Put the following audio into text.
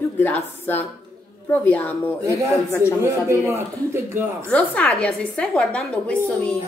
Più grassa. Proviamo e poi facciamo Ragazzi, noi sapere. Abbiamo la cute grassa. Rosaria, se stai guardando questo video,